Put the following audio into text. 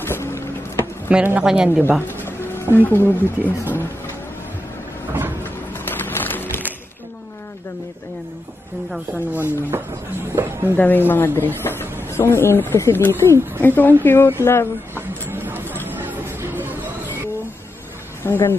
Meron na kanyan, di ba? Ay, puro BTS, oh. Yung mga damit, ayan, oh. 10,000 won lang. Ang daming mga dress. So, ang init kasi dito, eh. Ito, ang cute, love. Oh, ang ganda.